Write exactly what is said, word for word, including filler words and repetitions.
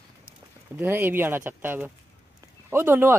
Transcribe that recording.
दूसरा ये भी आना चाहता है अब। वो दोनों।